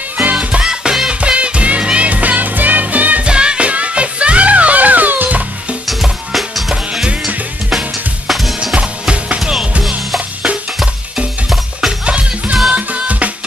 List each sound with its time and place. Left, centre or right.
0.2 s music: right
0.7 s music: centre; by 3.3 s right
3.3 s music: centre; by 5.4 s right
5.9 s music: centre
6.7 s music: centre
8.3 s music: centre
9.0 s music: right
9.4 s music: centre
12.0 s music: right